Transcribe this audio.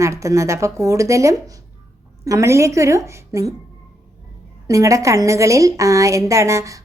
നടത്തുന്നത്. അപ്പോൾ കൂടുതലും നമ്മളിലേക്കൊരു നിങ്ങളുടെ കണ്ണുകളിൽ എന്താണ്?